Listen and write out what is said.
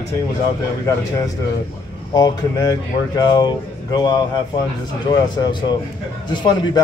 The team was out there. We got a chance to all connect, work out, go out, have fun, just enjoy ourselves. So just fun to be back.